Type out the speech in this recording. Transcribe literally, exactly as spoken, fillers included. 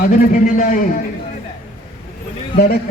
അതിനു പിന്നിലായി നട.